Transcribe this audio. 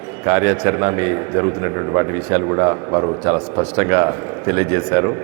కార్యాచరణ, మీ జరుగుతున్నటువంటి వాటి విషయాలు కూడా వారు చాలా స్పష్టంగా తెలియజేశారు.